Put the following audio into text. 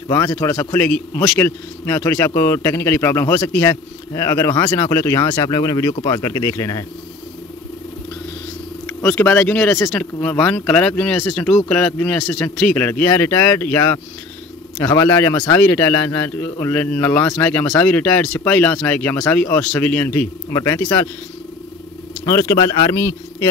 वहाँ से थोड़ा सा खुलेगी मुश्किल, थोड़ी सी आपको टेक्निकली प्रॉब्लम हो सकती है। अगर वहाँ से ना खुले तो यहाँ से आप लोगों ने वीडियो को पॉज करके देख लेना है। उसके बाद है junior assistant 1 clerk, junior assistant 2 clerk, junior assistant 3 clerk। यह है रिटायर्ड या हवालदार या मसावी रिटायर्ड लांस नायक या मसावी रिटायर्ड सिपाही लांस नायक या मसावी और सिविलियन भी, उम्र 35 साल। और उसके बाद आर्मी।